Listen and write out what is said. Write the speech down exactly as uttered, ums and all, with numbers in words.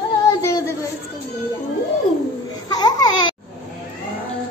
देखो देखो इसको।